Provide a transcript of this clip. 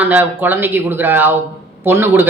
அந்த குழந்தைக்கு கொடுக்குற பொண்ணு கொடுக்குற.